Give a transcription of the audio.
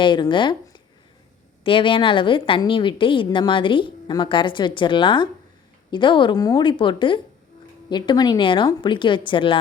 ஆயிருங்க. தேவையான அளவு தண்ணி விட்டு இந்த மாதிரி நம்ம கரைச்சி வச்சிடலாம். இதை ஒரு மூடி போட்டு 8 மணி நேரம் புளிக்க வச்சிடலாம்.